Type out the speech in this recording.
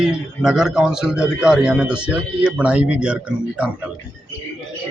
نگر کونسل دے ادھیکاریاں نے دسیا کہ ایہہ بنائی وی غیر قانونی ڈھنگ نال گئی۔